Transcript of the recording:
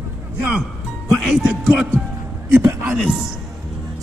Ja, weil er ist der Gott über alles.